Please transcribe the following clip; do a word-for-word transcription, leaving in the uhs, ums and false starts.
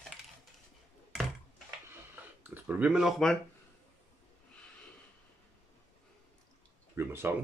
Jetzt probieren wir nochmal. Würde man sagen.